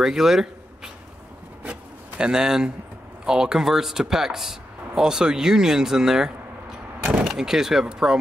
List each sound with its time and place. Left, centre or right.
0.0 s speech: centre
1.6 s rub: right
3.3 s speech: centre